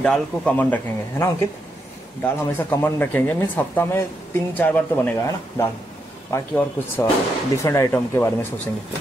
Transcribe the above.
दाल को कॉमन रखेंगे, है ना अंकित? दाल हमेशा कॉमन रखेंगे, मीन्स हफ्ता में 3-4 बार तो बनेगा, है ना दाल। बाकी और कुछ डिफरेंट आइटम के बारे में सोचेंगे।